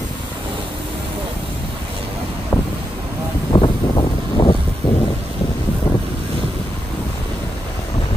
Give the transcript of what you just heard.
(no speech)